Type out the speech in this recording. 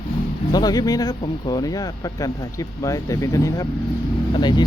สำหรับคลิปนี้นะครับผมขออนุญาตพักการถ่ายคลิปไว้แต่เพียงเท่านี้นะครับท่านใดที่